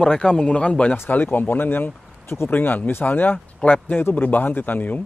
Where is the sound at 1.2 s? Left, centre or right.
Left.